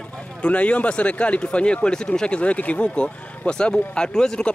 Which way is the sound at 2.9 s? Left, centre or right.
Centre.